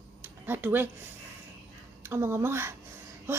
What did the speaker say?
By the way, ngomong-ngomong.